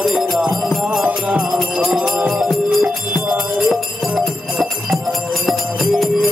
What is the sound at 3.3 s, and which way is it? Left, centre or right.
Jingle bell, centre.